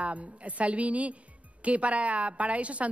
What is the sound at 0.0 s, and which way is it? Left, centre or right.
A woman's voice, right.